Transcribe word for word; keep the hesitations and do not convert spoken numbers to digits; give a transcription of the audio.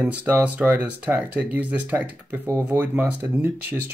Starstrider's tactic. Use this tactic before Voidmaster Nitch's.